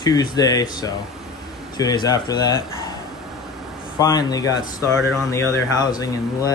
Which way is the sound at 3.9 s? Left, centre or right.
Centre.